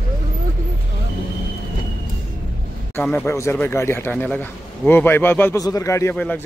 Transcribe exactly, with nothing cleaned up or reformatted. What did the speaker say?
काम है भाई, उधर भाई गाड़ी हटाने लगा वो भाई, बस बस बस उधर गाड़ी है भाई लग।